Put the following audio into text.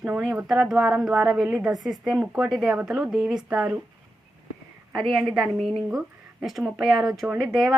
విష్ణువుని ఉత్తర ద్వారం ద్వారా వెళ్ళి దర్శిస్తే ముక్కోటి దేవతలు దీవిస్తారు. అది అండి దాని మీనింగు. నెక్స్ట్ 36 చూడండి.